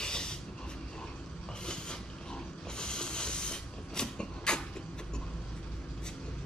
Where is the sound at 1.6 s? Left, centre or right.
Centre.